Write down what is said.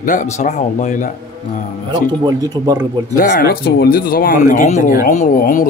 لا بصراحة والله لا، ما علاقته بوالدته بر بوالدته؟ لا، علاقته بوالدته طبعا بر جداً يعني. عمره.